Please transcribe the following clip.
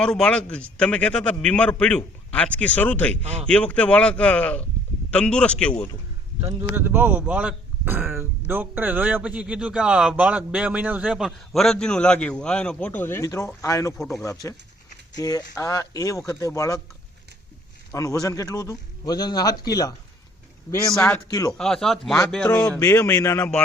તમારું બાળક, તમે કહેતા હતા બીમાર પડ્યું, આંચકી શરૂ થઈ, એ વખતે બાળક તંદુરસ્ત કેવું હતું? તંદુરસ્ત બહુ બાળક. ડોક્ટરે જોયા પછી કીધું કે આ બાળક 2 મહિનાનું છે પણ વરસદીનું લાગે એવું. આ એનો ફોટો છે. મિત્રો, આ એનો ફોટોગ્રાફ છે કે આ એ વખતે બાળક, આનું વજન કેટલું હતું? વજન 7 કિલા, 2 7 કિલો. હા, 7 કિલો, 2 મહિનાના. માત્ર 2 મહિનાના.